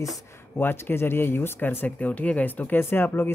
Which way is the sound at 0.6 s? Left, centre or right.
Left.